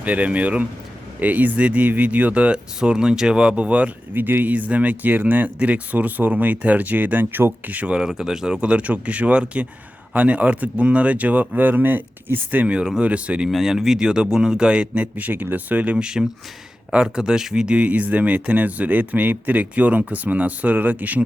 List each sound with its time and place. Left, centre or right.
0.0 s speech: right
4.1 s speech: right
7.8 s speech: right
8.0 s speech: centre; by 12.7 s right
12.7 s speech: centre
13.0 s speech: right
13.5 s speech: centre; by 15.1 s right
15.1 s speech: right
16.9 s speech: centre; by 21.2 s right